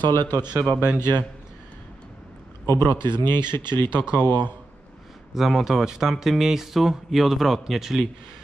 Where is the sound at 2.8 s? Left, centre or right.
Left.